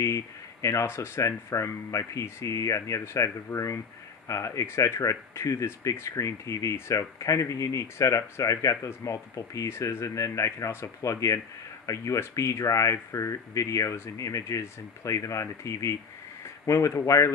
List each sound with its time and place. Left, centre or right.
0.0 s speech: left